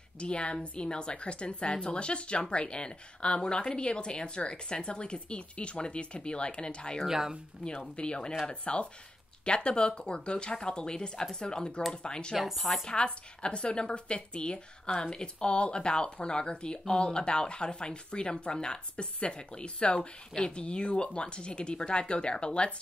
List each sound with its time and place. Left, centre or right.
0.2 s speech: left
7.1 s speech: centre
7.9 s speech: left
12.5 s speech: centre
12.8 s speech: left
15.3 s speech: left